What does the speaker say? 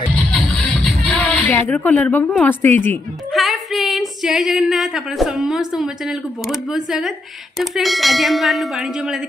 ବ୍ୟାଗର colour ବାବୁ ମସ୍ତ ହେଇଛି। ହାଏ friends, ଜୟ ଜଗନ୍ନାଥ। ଆପଣ ସମସ୍ତଙ୍କୁ ମୋ ଚ୍ୟାନେଲକୁ ବହୁତ ବହୁତ ସ୍ୱାଗତ। ତ ଫ୍ରେଣ୍ଡସ୍, ଆଜି ଆମେ ବାହାରିଲୁ ବାଣିଜ୍ୟ ମେଳା।